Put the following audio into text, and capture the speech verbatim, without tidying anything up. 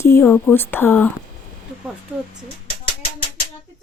কি অবস্থা। একটু কষ্ট হচ্ছে।